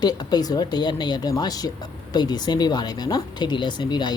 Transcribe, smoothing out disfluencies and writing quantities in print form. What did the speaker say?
1အပိတ်ဆိုတော့1ရက်2ရက်အတွင်းမှာ8ပိတ်တွေဆင်းပေးပါတယ်ဗျာနော်။ထိပ်တွေလည်းဆင်းပေးတာ။